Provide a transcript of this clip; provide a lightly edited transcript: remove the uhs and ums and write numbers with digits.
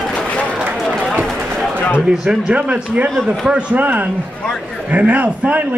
Ladies and gentlemen, it's the end of the first round. And now finally.